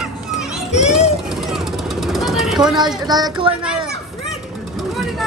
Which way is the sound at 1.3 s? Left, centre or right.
Centre.